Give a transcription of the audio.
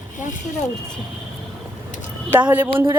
500 উঠছে। তাহলে বন্ধুরা।